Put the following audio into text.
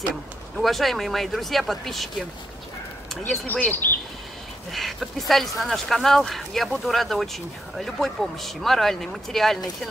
Всем. Уважаемые мои друзья, подписчики, если вы подписались на наш канал, я буду рада очень любой помощи, моральной, материальной, финансовой.